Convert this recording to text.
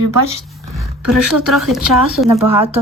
Бачите, пройшло трохи часу, набагато.